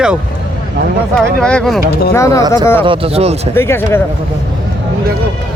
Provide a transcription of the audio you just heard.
না না, আচ্ছা, কথাবার্তা চলছে। দেখে আসো।